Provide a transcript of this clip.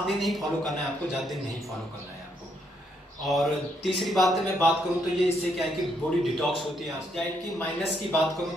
दिन ही फॉलो करना है आपको, ज़्यादा दिन नहीं फॉलो करना है आपको। और तीसरी बात मैं बात करूं तो ये इससे क्या है कि बॉडी डिटॉक्स होती है। डाइट की माइनस की बात करूं।